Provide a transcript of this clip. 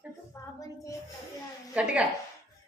పాపం చేయి ప్రతివాడును. గట్టిగా.